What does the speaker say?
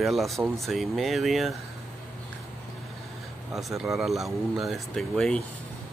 A las 11:30. A cerrar a la 1 este güey.